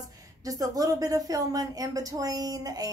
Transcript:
Just a little bit of filming in between.